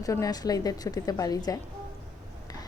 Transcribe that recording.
জন্য আসলে ঈদের ছুটিতে বাড়ি যায়।